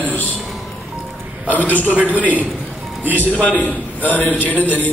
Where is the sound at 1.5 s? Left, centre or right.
Left.